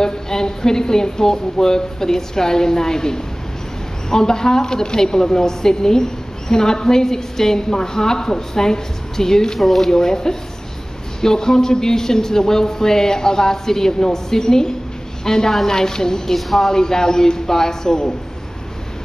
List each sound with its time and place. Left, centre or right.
0.0 s speech: left
9.6 s a woman's voice: centre
9.8 s speech: left
16.3 s a woman's voice: centre
16.7 s speech: centre